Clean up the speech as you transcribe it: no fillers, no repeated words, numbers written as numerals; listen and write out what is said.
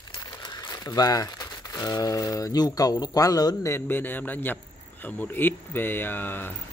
Và nhu cầu nó quá lớn nên bên em đã nhập một ít về.